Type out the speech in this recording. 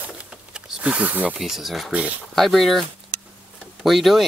Speaking of real pieces, there's Breeder. Hi, Breeder. What are you doing?